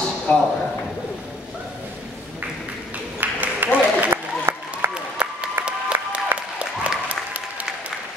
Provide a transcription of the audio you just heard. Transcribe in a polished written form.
Collar.